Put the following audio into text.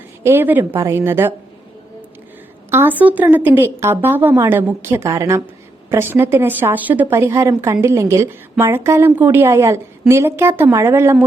ഏവരും പറയുന്നത്. ആസൂത്രണത്തിന്റെ അഭാവമാണ് മുഖ്യ കാരണം. പ്രശ്നത്തിന് ശാശ്വത പരിഹാരം കണ്ടില്ലെങ്കിൽ മഴക്കാലം കൂടിയായാൽ നിലയ്ക്കാത്ത മഴവെള്ളം.